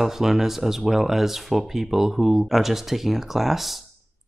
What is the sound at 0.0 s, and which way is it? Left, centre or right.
Speech, centre.